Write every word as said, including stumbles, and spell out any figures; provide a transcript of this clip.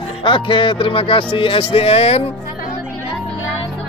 Oke, terima kasih S D N.